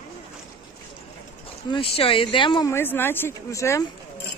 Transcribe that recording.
Ну що, йдемо ми, значить, вже.